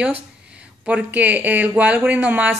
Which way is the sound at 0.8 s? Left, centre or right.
Right.